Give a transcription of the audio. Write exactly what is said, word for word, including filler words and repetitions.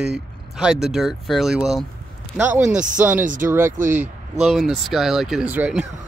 They hide the dirt fairly well. Not when the sun is directly low in the sky like it is right now.